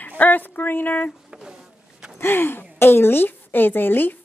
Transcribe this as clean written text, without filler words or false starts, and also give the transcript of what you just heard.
Earth Greener. A leaf is a leaf.